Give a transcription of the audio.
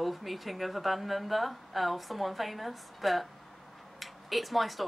Meeting of a band member of someone famous, but it's my story.